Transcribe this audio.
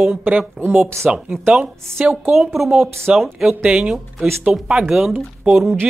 Compra uma opção. Então, se eu compro uma opção, eu estou pagando por um direito.